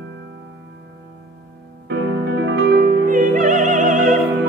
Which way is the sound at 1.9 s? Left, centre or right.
Right.